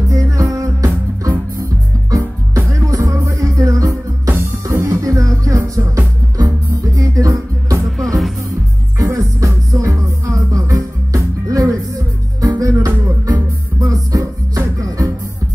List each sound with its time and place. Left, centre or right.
0.1 s music: right
8.0 s music: centre
8.9 s music: right